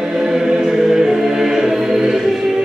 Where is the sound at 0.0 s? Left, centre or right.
Centre.